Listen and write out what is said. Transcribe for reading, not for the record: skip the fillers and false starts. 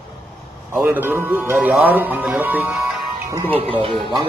அவர்களிடமிருந்து வேறு யாரும் அந்த நிலத்தை கொண்டு போகக்கூடாது, வாங்க.